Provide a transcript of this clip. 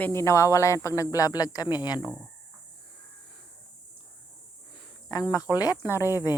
Hindi nawawala yan pag nag-vlog kami. Ayan, oh. Ang makulit na Raven.